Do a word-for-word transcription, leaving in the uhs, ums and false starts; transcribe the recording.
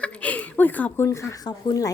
อุ้ยขอบคุณค่ะ ขอบคุณหลาย